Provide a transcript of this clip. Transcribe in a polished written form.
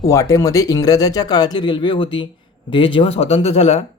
वाटेमध्ये इंग्रजाच्या काळातली रेल्वे होती. देश जेव्हा स्वतंत्र झाला.